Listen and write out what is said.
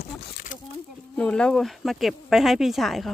หนุนแล้วมาเก็บไปให้พี่ชายเขา